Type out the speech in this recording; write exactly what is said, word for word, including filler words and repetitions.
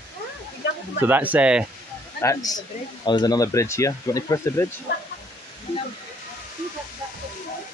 So that's uh, that's oh, there's another bridge here. Do you want to cross the bridge?